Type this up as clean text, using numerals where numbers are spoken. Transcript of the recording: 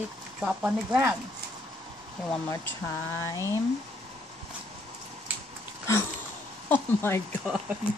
Drop on the ground. Okay, one more time. Oh my god.